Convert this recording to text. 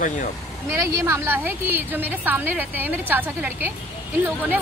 मेरा ये मामला है कि जो मेरे सामने रहते हैं मेरे चाचा के लड़के, इन लोगों ने।